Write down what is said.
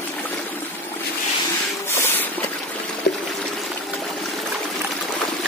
(no speech)